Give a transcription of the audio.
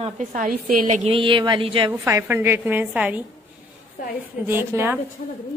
यहाँ पे सारी सेल लगी हुई। ये वाली जो है वो 500 में है सारी, देख लें आप।